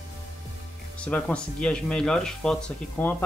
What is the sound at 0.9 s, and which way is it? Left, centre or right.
Speech, centre.